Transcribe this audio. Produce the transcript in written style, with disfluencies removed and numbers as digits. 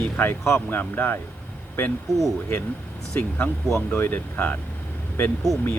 ใครครอบงำได้ เป็นผู้เห็นสิ่งทั้งปวงโดยเด็ดขาด เป็นผู้มี